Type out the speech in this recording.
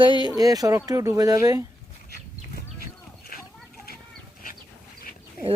এই সড়কটিও ডুবে যাবে।